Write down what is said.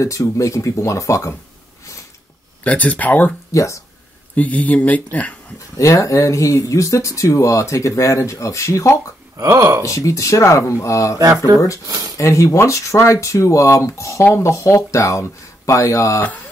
To making people want to fuck him. That's his power? Yes. He can make... Yeah. Yeah, and he used it to take advantage of She-Hulk. Oh. And she beat the shit out of him afterwards. And he once tried to calm the Hulk down by